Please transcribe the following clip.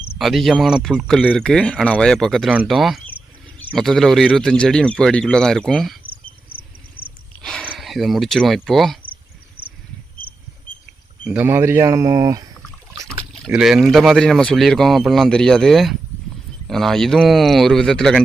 அதிகமான புற்கள் இருக்குது. ஆனால் வய பக்கத்தில் வந்துட்டோம். மொத்தத்தில் ஒரு 25 அடி 30 அடிக்குள்ளே தான் இருக்கும். இதை முடிச்சிருவோம் இப்போது. இந்த மாதிரியாக நம்ம இதில் எந்த மாதிரி நம்ம சொல்லியிருக்கோம் அப்படின்லாம் தெரியாது. ஆனால் இதுவும் ஒரு விதத்தில்.